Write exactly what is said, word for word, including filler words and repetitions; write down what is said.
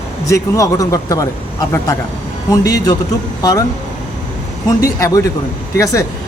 যে কোনো অঘটন ঘটতে পারে আপনার টাকা। হুন্ডি যতটুকু পারেন হুন্ডি অ্যাভয়েড করুন, ঠিক আছে?